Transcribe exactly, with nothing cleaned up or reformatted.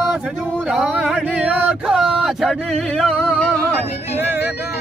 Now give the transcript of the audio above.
کھجوراں نے آکھا چھڈیا۔